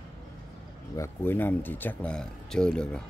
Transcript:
Và cuối năm thì chắc là chơi được rồi.